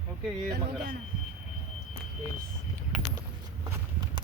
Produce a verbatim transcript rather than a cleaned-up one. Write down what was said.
Okay, ये मंगरा.